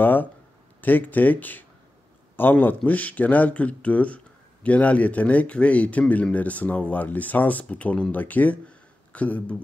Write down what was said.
Tek tek anlatmış. Genel kültür, genel yetenek ve eğitim bilimleri sınavı var. Lisans butonundaki.